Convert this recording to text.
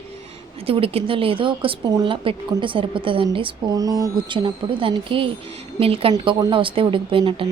అది ఉడికిందో లేదో ఒక స్పూన్లా పెట్టుకుంటే సరిపోతుందండి. స్పూను గుచ్చినప్పుడు దానికి మిల్క్ అంటుకోకుండా వస్తే ఉడికిపోయినట్టు.